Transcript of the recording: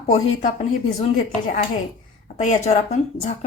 पोहे इथं आपण हे भिजवून घेतलेले आहे. आता याच्यावर आपण झाकण.